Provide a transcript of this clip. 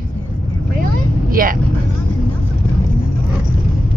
Really? Yeah.